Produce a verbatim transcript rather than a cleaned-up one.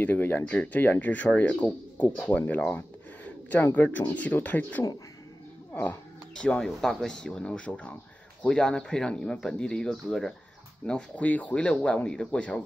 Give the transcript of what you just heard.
这个眼痣，这眼痣圈也够够宽的了啊！这样鸽种气都太重啊！希望有大哥喜欢能够收藏，回家呢配上你们本地的一个鸽子，能回回来五百公里的过桥。